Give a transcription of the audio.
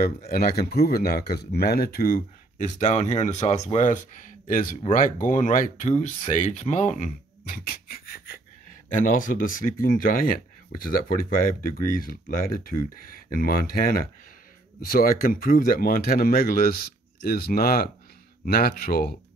And I can prove it now because Manitou is down here in the Southwest, is going right to Sage Mountain. And also the Sleeping Giant, which is at 45 degrees latitude in Montana. So I can prove that Montana megaliths is not natural.